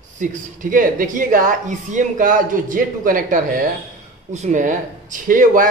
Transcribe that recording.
6, ठीक है। देखिएगा ECM का जो J2 connector है उसमें 6 वायर।